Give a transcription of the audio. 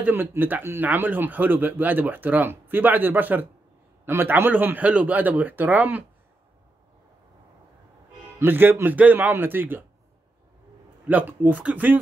لازم نعاملهم حلو بأدب واحترام. في بعض البشر لما تعاملهم حلو بأدب واحترام مش جاي معاهم نتيجة. لا، وفي.